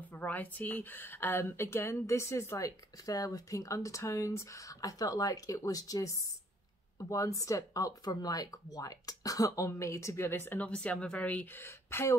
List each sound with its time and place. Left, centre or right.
0.1 s speech: left
10.7 s speech: centre
11.6 s speech: left